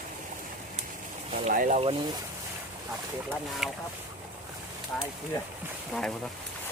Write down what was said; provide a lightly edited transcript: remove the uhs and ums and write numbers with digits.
ปลาไหลเราวันนี้ ผัดเผ็ดละนาวครับ ปลายเกลือ ตายหมดแล้ว